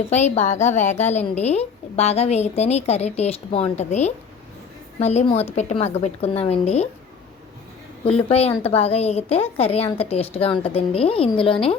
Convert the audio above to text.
ఉల్లిపాయ బాగా వేగాలండి. బాగా వేగితేనే ఈ కర్రీ టేస్ట్ బాగుంటుంది. మళ్ళీ మూత పెట్టి మగ్గబెట్టుకుందామండి. ఉల్లిపాయ ఎంత బాగా వేగితే కర్రీ అంత టేస్ట్గా ఉంటుందండి. ఇందులోనే.